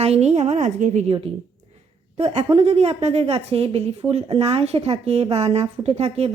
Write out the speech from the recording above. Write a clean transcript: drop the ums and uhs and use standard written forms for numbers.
তাই নিয়েই আমার আজকের ভিডিওটি। তো এখনও যদি আপনাদের গাছে বেলি ফুল না এসে থাকে বা না ফুটে থাকে।